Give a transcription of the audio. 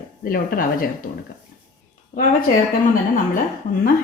ഇതിലോട്ട് റവ ചേർത്ത് കൊടുക്കുക. റവ ചേർക്കുമ്പോൾ തന്നെ നമ്മൾ ഒന്ന്